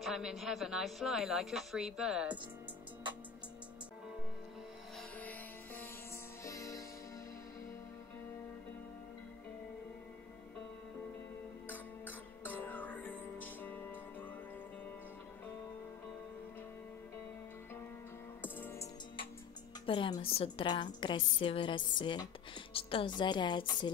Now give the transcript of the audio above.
I'm in heaven, I fly like a free bird. Прямо с утра красивый рассвет, что озаряет.